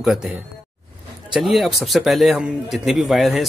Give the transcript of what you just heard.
करते हैं। चलिए अब सबसे पहले हम जितने भी वायर हैं।